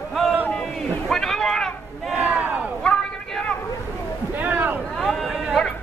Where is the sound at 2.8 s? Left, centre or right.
Centre.